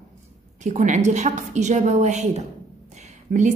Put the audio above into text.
كيكون عندي الحق في اجابه واحدة. ملي.